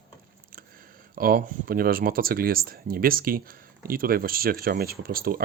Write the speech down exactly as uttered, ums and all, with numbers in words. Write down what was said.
O, ponieważ motocykl jest niebieski i tutaj właściciel chciał mieć po prostu.